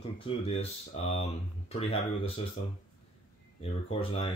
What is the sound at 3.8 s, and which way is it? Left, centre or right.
Speech, centre.